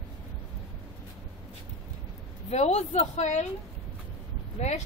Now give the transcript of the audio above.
והוא זוחל, ויש